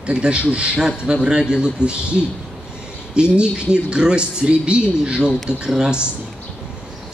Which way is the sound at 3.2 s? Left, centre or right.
Right.